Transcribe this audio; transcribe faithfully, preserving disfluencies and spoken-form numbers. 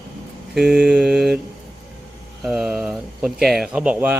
คือ เอ่อคนแก่เขาบอกว่า